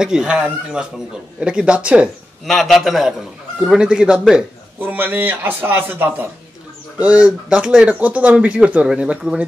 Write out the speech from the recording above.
নাকি? হ্যাঁ, আমি 3 মাস পালন করবো। এটা কি দাঁতছে? না, দাঁতে না এখনো। কুরবানিতে কি দাঁতবে? কুরবানি আশা আছে দাঁতার। তো এই দাঁতলে এটা কত দামে বিক্রি করতে পারবেন এবার কুরবানি?